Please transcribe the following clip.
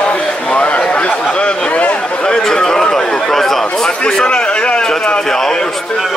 Četvrtak u Kozarcu. 4. August.